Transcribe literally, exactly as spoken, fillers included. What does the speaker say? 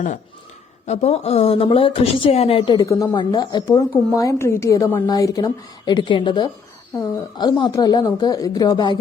അപ്പോൾ നമ്മൾ കൃഷി ചെയ്യാനായിട്ട് എടുക്കുന്ന മണ്ണ് എപ്പോഴും കുമ്മായം ട്രീറ്റ് ചെയ്ത മണ്ണായിരിക്കണം എടുക്കേണ്ടത്. അത് മാത്രമല്ല, നമുക്ക് ഗ്രോ ബാഗ്.